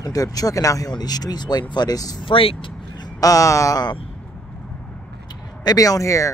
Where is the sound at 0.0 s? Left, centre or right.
Left.